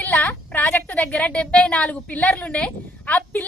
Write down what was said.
Project దగ్గర 74 పిల్లర్లున్నాయి. ఆ.